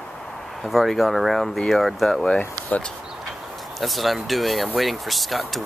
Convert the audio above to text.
I've already gone around the yard that way, but that's what I'm doing. I'm waiting for Scott to